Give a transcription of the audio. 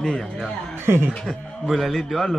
န့ၣ်ယၤ, ဘူးလီၤလံဒုးအီၣ်လိ